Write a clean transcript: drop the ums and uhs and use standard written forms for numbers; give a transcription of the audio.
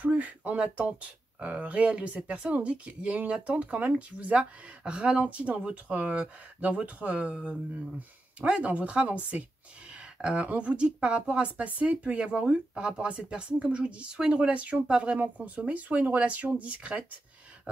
plus en attente réelle de cette personne. On dit qu'il y a une attente quand même qui vous a ralenti dans votre avancée. On vous dit que par rapport à ce passé, il peut y avoir eu, par rapport à cette personne, comme je vous dis, soit une relation pas vraiment consommée, soit une relation discrète.